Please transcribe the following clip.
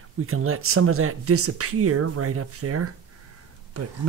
We can let some of that disappear right up there, but